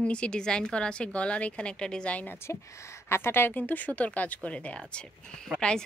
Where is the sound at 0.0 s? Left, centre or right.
Left.